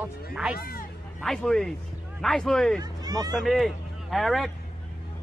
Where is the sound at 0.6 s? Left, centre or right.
Left.